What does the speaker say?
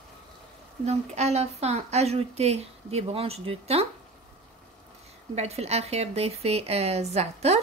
Donc à la fin, ajoutez des branches de thym. بعد في الأخير ضيفي الزعتر.